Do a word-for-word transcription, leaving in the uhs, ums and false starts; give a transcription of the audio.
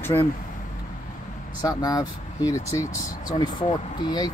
Trim, sat nav, heated seats. It's only forty-eight.